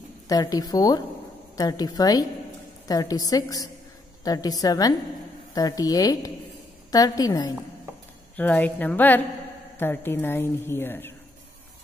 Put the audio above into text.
34, 35, 36, 37, 38, 39. Write number 39 here.